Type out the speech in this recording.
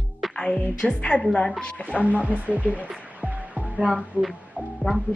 I just had lunch. If I'm not mistaken, it's Rampu. Rampu.